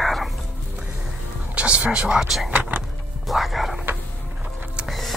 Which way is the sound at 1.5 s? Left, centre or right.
Right.